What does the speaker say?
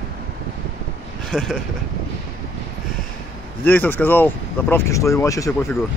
Директор сказал заправке, что ему вообще все пофигу.